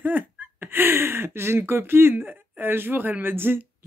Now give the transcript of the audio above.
J'ai une copine, un jour, elle me dit,